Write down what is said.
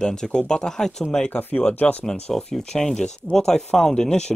Identical, but I had to make a few adjustments or a few changes. What I found initially